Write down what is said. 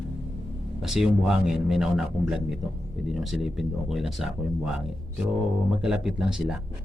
Kasi yung buhangin, may nauna akong vlog nito. Pwede nyo silipin doon kung ilang sako yung buhangin. Pero magkalapit lang sila.